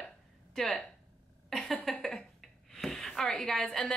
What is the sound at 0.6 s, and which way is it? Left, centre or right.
Speech, centre.